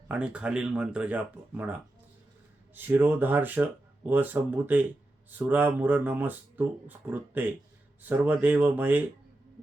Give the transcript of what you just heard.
आणि खालील मंत्र जाप म्हणा. शिरोधार्ष व संभूते सुरामुर नमस्तु कृते सर्वदेवमये.